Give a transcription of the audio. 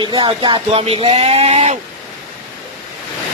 อีกแล้วจ้า ท่วมอีกแล้ว